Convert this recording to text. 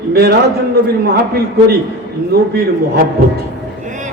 মেরাজুন নবীর মাহফিল করি নবীর মহাব্বতে।